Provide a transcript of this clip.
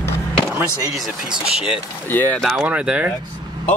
Mercedes is a piece of shit. Yeah, that one right there.